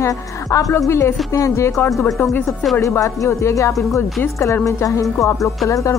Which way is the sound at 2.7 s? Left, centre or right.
Left.